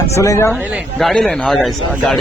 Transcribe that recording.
શું લઈને જાઓ? ગાડી લઈને. હા ગાઈસ, ગાડી.